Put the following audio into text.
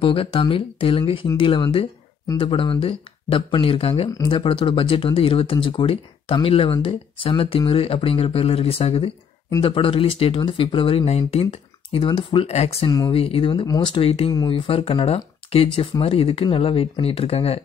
போக தமிழ், தெலுங்கு, ஹிந்தியில் வந்து இந்த படம் வந்து டப் பண்ணியிருக்காங்க. இந்த படத்தோட பட்ஜெட் வந்து 25 கோடி. தமிழில் வந்து செம திமிரு அப்படிங்கிற பேரில் ரிலீஸ் ஆகுது. இந்த படம் ரிலீஸ் டேட் வந்து February 19. இது வந்து full action movie. இது வந்து most waiting movie for Kannada. KGF மாதிரி இதுக்கு நல்லா வெயிட் பண்ணிட்டு இருக்காங்க.